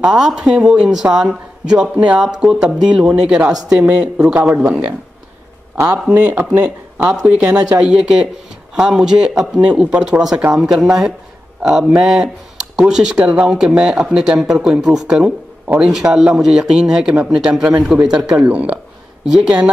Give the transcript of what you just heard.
आप हैं वो इंसान जो अपने आप को तब्दील होने के रास्ते में रुकावट बन गए। आपने अपने आप को ये कहना चाहिए कि हाँ, मुझे अपने ऊपर थोड़ा सा काम करना है, मैं कोशिश कर रहा हूँ कि मैं अपने टेम्पर को इम्प्रूव करूँ और इंशाअल्लाह मुझे यकीन है कि मैं अपने टेम्परामेंट को बेहतर कर लूँगा। ये कहना।